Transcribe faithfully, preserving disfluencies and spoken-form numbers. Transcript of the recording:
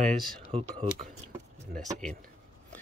Hook, hook, and that's in.